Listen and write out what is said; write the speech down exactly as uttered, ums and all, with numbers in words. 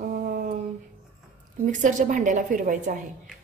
मिक्सरच्या भांड्याला फिरवायचं आहे.